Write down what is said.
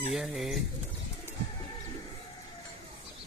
गया है।